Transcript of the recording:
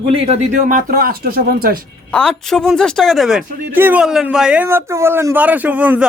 এটা দিয়ে দিও মাত্র 850। 850 টাকা দেবেন? কি বললেন ভাই, এই মাত্র বললেন 1250।